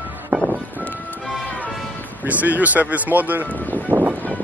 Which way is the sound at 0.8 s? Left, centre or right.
Left.